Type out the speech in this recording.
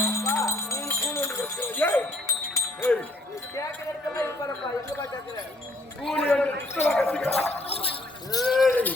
கூழ் என்று கத்துக்கிறாய். ஏய், ஏய். கேட்கிற இடத்துல இருப்பாரப்பா, எங்கப்பா கேட்கிற? கூலி என்று சுத்தமாக கத்துக்கிறா. ஏய்.